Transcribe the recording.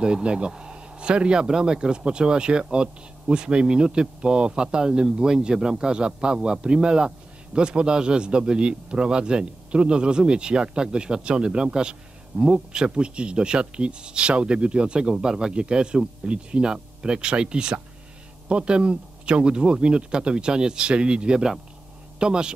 Do 1. Seria bramek rozpoczęła się od 8 minuty po fatalnym błędzie bramkarza Pawła Primela. Gospodarze zdobyli prowadzenie. Trudno zrozumieć, jak tak doświadczony bramkarz mógł przepuścić do siatki strzał debiutującego w barwach GKS-u Litwina Prekszajtisa. Potem w ciągu 2 minut katowiczanie strzelili dwie bramki. Tomasz